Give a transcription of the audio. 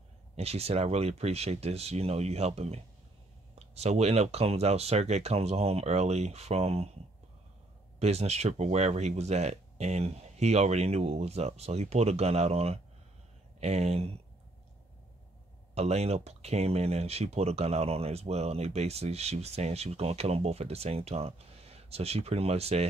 And she said, I really appreciate this, you know, you helping me. So what end up comes out, Sergei comes home early from business trip or wherever he was at, and he already knew what was up. So he pulled a gun out on her, and Elena came in and she pulled a gun out on her as well. And they basically, she was saying she was going to kill them both at the same time. So she pretty much said,